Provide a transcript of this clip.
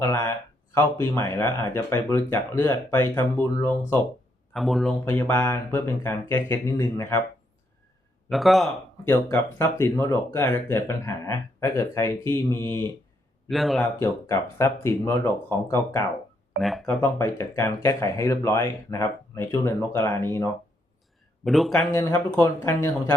ราเข้าปีใหม่แล้วอาจจะไปบริจาคเลือดไปทำบุญโลงศพทำบุญโรงพยาบาลเพื่อเป็นการแก้เคล็ดนิดนึงนะครับ แล้วก็เกี่ยวกับทรัพย์สินมรดกก็อาจจะเกิดปัญหา ถ้าเกิดใครที่มี เรื่องราวเกี่ยวกับทรัพย์สินมรดกของเก่าๆนะก็ต้องไปจัดการแก้ไขให้เรียบร้อยนะครับ ในช่วงเดือนมกรานี้เนาะ มาดูการเงินครับทุกคนการเงินของชาว